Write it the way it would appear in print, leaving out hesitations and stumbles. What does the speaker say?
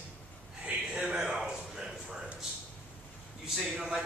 Hate him and all his men friends. You say you don't like